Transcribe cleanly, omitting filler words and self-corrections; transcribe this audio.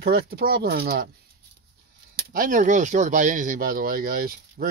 Correct the problem or not. I never go to the store to buy anything, by the way, guys.